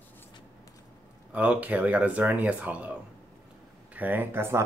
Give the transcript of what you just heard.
Okay, we got a Xerneas Holo. Okay, that's not